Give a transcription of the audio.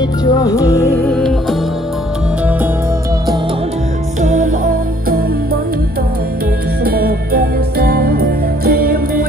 ចុះអូនសូមអូនកុំបន្តទុកស្មោះកុំសងជាមួយ។